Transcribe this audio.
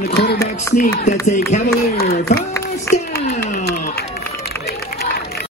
The quarterback sneak. That's a Cavalier first down.